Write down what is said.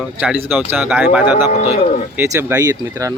चाळीसगावचा गाय बाजार दाखवतोय. HF गाई आहेत मित्रांनो.